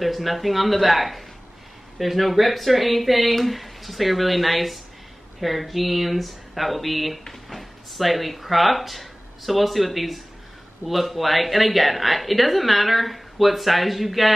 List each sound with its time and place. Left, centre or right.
0.0 s a woman's voice: centre